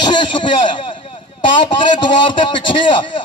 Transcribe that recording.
پچھے چھپیا آ۔ پاپ تیرے دوار دے پچھے آ۔